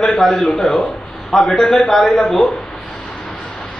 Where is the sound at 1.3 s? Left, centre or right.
Centre.